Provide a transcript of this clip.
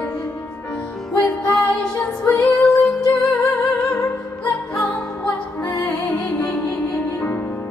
With patience we'll endure, let come what may.